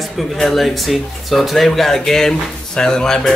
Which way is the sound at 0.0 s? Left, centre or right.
Centre.